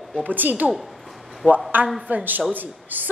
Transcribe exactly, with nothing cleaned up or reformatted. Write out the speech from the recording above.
我不嫉妒，我安分守己。